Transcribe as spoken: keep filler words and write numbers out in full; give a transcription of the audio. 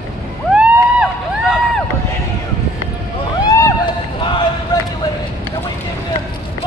They lock us up for any use. That is highly regulated, and we give them.